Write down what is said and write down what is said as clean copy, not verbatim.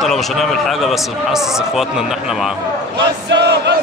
لو مش هنعمل حاجة بس نحسس اخواتنا ان إحنا معاهم.